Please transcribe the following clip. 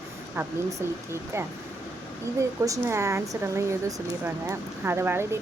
அப்படின்னு சொல்லி கேட்க, இது கொஷின் ஆன்சர் எல்லாம் ஏதோ சொல்லிடுறாங்க. அதை வேலிடேட்.